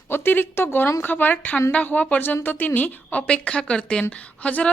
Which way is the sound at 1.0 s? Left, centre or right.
Left.